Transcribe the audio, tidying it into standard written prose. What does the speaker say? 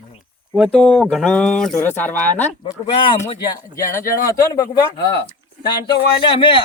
ઓય તો ઘણા ઢોરો સારવા આયા ના. બકુબા, હું જાણો જાણો હતો ને બકુબા, તાન તો ઓય અમે.